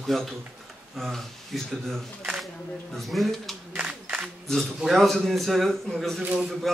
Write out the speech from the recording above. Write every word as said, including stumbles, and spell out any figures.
Която а, иска да, да смели. Застопорява се да не се развива от вибрация.